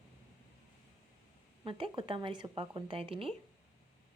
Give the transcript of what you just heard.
ಮತ್ತು ಕೊತ್ತಂಬರಿ ಸೊಪ್ಪು ಹಾಕ್ಕೊತಾ ಇದ್ದೀನಿ.